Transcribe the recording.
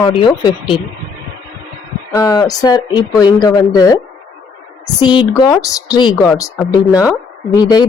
Audio 15. Sir, இப்போ இங்கே வந்து seat God's, tree God's அப்படின்னா விதை.